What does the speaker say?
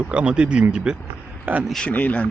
Ama dediğim gibi ben işin eğlenceli.